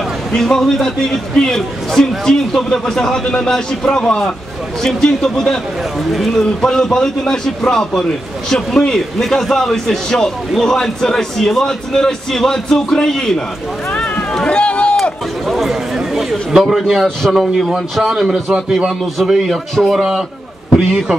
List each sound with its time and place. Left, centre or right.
0.3 s a man's voice: centre
6.1 s a man's voice: centre
6.7 s a man's voice: centre
13.9 s a sound: left
14.3 s run: centre
15.4 s a man's voice: centre